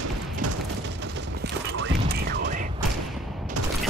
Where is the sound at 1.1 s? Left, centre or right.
Right.